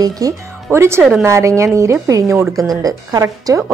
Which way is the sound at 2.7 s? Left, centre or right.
Right.